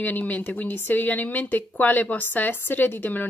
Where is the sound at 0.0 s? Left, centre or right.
Left.